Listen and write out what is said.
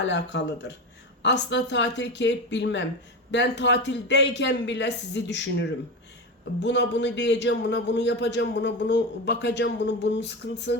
Alakalıdır. Asla tatil keyif bilmem. Ben tatildeyken bile sizi düşünürüm. Buna bunu diyeceğim, buna bunu yapacağım, buna bunu bakacağım, bunun sıkıntısını.